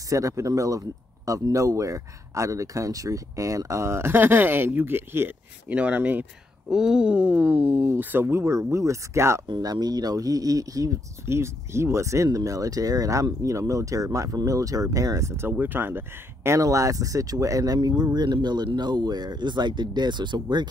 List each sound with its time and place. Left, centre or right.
0.1 s speech: right
6.7 s speech: centre; by 9.4 s right
9.5 s speech: right
11.2 s speech: right
16.5 s speech: right
17.8 s speech: right